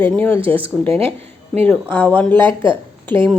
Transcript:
Renewal చేసుకుంటేనే మీరు ఆ 1 lakh claim.